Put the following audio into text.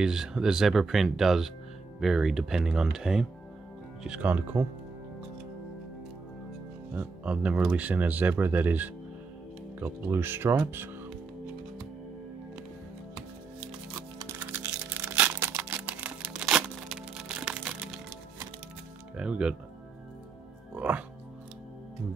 The zebra print does vary depending on team, which is kind of cool. I've never really seen a zebra that is got blue stripes. Okay, we got